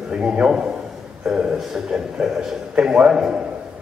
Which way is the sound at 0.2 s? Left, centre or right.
Centre.